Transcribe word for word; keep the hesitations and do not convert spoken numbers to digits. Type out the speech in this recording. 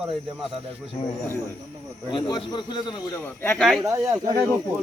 একাই।